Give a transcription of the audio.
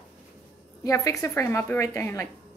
Yeah, fix it for him. I'll be right there in like